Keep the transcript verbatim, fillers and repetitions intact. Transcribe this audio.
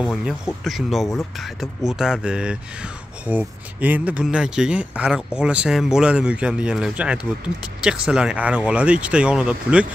Tomonga xuddi shundoq bo'lib qaytib o'tadi. Xo'p, endi bundan keyin ariq olsa ham bo'ladimi ukam deganlar uchun aytib o'tdim. Tikka qilsalaring ariq oladi, ikkita yonida plug.